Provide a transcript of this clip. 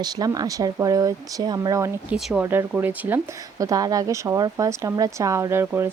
আসলাম। আসার পরে হচ্ছে আমরা অনেক কিছু অর্ডার করেছিলাম। তো তার আগে সবার ফার্স্ট আমরা চা অর্ডার করেছিলাম।